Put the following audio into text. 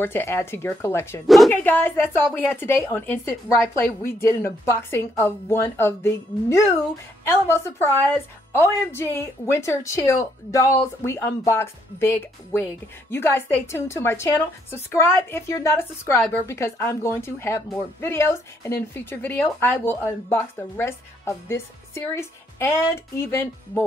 To add to your collection. Okay guys, that's all we had today on Instant RaiPlay. We did an unboxing of one of the new LOL Surprise OMG Winter Chill dolls. We unboxed Big Wig. You guys stay tuned to my channel. Subscribe if you're not a subscriber, because I'm going to have more videos, and in a future video I will unbox the rest of this series and even more.